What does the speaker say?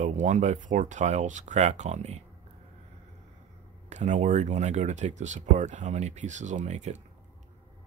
1x4 tiles crack on me. Kind of worried when I go to take this apart how many pieces will make it.